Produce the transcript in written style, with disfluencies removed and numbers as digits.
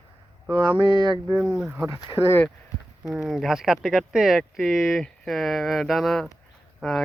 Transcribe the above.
তো আমি একদিন হঠাৎ করে ঘাস কাটতে কাটতে একটি ডানা।